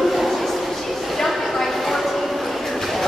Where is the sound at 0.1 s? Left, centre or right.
Centre.